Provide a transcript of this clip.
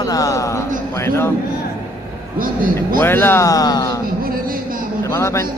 Bueno, Escuela Hermana.